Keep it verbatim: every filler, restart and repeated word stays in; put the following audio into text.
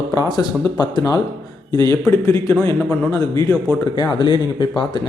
Process வந்து பத்து நாள். இதை எப்படி பிரிக்கணும், என்ன பண்ணணும்னு அதுக்கு வீடியோ போட்டிருக்கேன், அதிலேயே நீங்கள் போய் பார்த்துங்க.